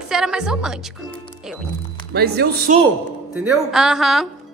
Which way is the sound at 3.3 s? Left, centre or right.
Centre.